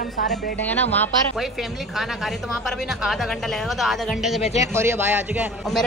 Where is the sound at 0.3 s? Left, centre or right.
Centre.